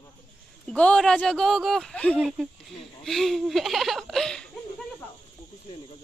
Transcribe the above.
Go Raja, go, go.